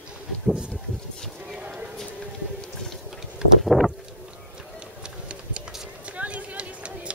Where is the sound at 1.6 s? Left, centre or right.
Right.